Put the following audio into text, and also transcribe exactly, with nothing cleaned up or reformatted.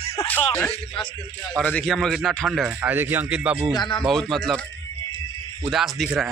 और देखिए हम लोग इतना ठंड है। आज देखिए अंकित बाबू बहुत मतलब उदास दिख रहे हैं।